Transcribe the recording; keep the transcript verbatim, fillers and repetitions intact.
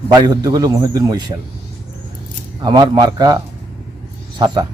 বাড়ি হদ্দ মহিউদ্দিন মহিশাল। আমার মার্কা ছাতা।